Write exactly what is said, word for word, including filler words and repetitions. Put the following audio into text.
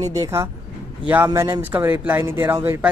नहीं देखा या मैंने इसका रिप्लाई नहीं दे रहा हूँ।